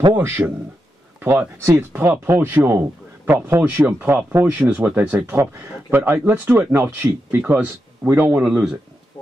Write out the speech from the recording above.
Portion. See, it's proportion. Proportion. Proportion is what they'd say. But let's do it and I'll cheat because we don't want to lose it.